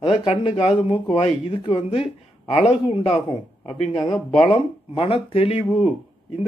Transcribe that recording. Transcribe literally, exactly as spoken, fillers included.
அதாவது கண்ணு, காது, மூக்கு, வாய், இதுக்கு வந்து அழகு உண்டாகும் அப்படிங்காங்க. பலம், மன தெளிவு. இந்த